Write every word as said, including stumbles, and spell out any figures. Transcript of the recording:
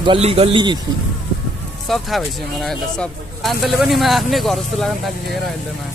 गल्ली गल्ली सब थाहा भइसक्यो मलाई अहिले त सब। अन्तले पनि म आफ्नै घर जस्तो लाग्न थालिसक्यो अहिले त।